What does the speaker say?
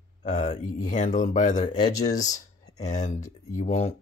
You handle them by their edges and you won't